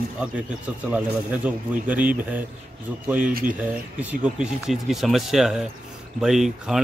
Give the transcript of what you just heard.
आगे के चलाने लग रहे हैं। जो कोई गरीब है, जो कोई भी है, किसी को किसी चीज़ की समस्या है भाई, खाने।